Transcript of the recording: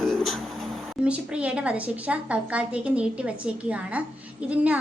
നിമിഷപ്രിയയുടെ വധശിക്ഷ തൽക്കാലത്തേക്ക് നീട്ടിവച്ചേക്കുകയാണ്. ഇതിന്.